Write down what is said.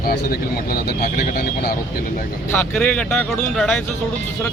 असं देखील म्हटलं जातं. ठाकरे गटाने पण आरोप केलेला आहे. ठाकरे गटाकडून रडायचं सोडून दुसरं.